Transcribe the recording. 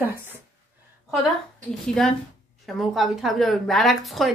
ხო და იქიდან შემოვყავი თავი და არ აქვს.